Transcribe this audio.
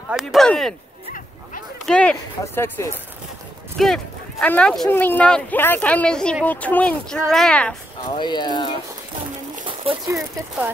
How you been? Good. How's Texas? Good. I'm actually not Jack. I'm his evil twin, Giraffe. Oh, yeah. What's your fifth class?